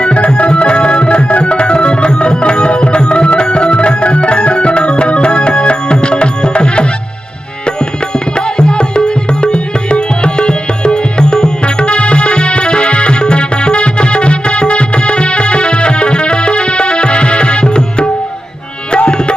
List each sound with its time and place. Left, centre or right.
0.0 s tabla: left
8.1 s music: left
18.9 s tabla: left